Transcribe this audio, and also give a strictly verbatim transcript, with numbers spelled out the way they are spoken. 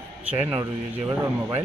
चैन और ये जेवर और मोबाइल।